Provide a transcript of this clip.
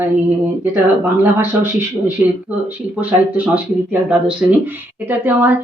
যেটা বাংলা ভাষা ও শিল্প সাহিত্য সংস্কৃতি ইতিহাস দ্বাদশ শ্রেণী, এটাতে আমার।